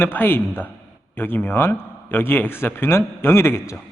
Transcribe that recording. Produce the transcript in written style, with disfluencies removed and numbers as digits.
파이입니다. 여기면 여기에 x좌표는 0이 되겠죠.